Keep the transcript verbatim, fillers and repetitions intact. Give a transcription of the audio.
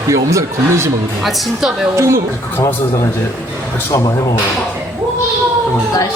이게 엄살 겁나 심하거든. 아, 진짜 매워. 조금만 그 가마솥에다가 이제 백숙 한번 해 먹어요. 그러면.